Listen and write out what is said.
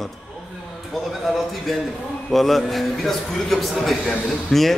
Valla ben R6'yı beğendim. Valla Biraz kuyruk yapısını pek beğenmedim. Niye?